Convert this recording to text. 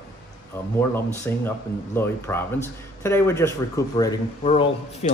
Mor Lum Sing up in Loei province. Today we're just recuperating. We're all feeling